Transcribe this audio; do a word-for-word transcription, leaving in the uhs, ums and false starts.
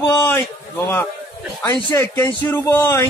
रुपये, ऐंशी एक्क्याऐंशी रुपये.